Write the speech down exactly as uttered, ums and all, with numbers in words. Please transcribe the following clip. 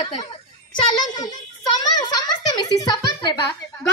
ଚାଲନ୍ତୁ ସମ- ସମସ୍ତେ ମିଶି ଶପଥ ନେବା।